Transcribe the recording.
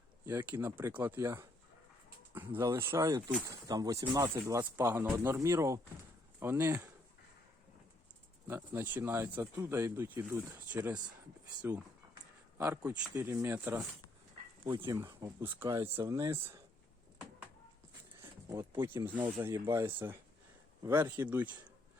Які, наприклад, я залишаю тут там 18-20 пагонів однормірував, вони починаються оттуда, йдуть, йдуть через всю арку 4 метра, потім опускаються вниз, от, потім знову загибаються вверх ідуть.